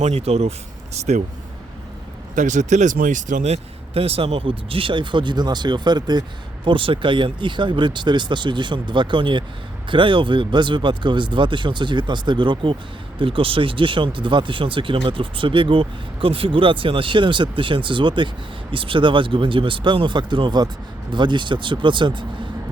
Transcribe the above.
Monitorów z tyłu. Także tyle z mojej strony. Ten samochód dzisiaj wchodzi do naszej oferty. Porsche Cayenne e-Hybrid 462 konie, krajowy, bezwypadkowy z 2019 roku, tylko 62 tysiące kilometrów przebiegu, konfiguracja na 700 tysięcy złotych i sprzedawać go będziemy z pełną fakturą VAT 23%.